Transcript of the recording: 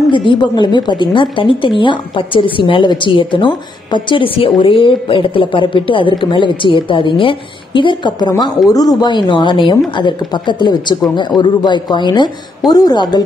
4 தீபங்களுமே பார்த்தீங்கன்னா தனித்தனியாக பச்சரிசி மேலே வச்சு ஏற்றணும். பச்சரிசியை ஒரே இடத்துல பரப்பிட்டு அதற்கு மேலே வச்சு ஏற்றாதீங்க. இதற்கப்புறமா 1 ரூபாய் நாணயம் அதற்கு பக்கத்தில் வச்சுக்கோங்க. 1 ரூபாய் காயின் ஒரு ஒரு அகல்.